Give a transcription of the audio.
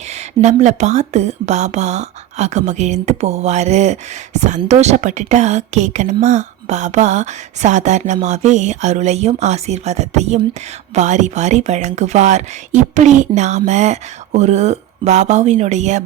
நம்மளை பார்த்து பாபா அகமகிழ்ந்து போவார். சந்தோஷப்பட்டுட்டா கேட்கணுமா? பாபா சாதாரணமாகவே அருளையும் ஆசீர்வாதத்தையும் வாரி வாரி வழங்குவார். இப்படி நாம் ஒரு பாபாவினுடைய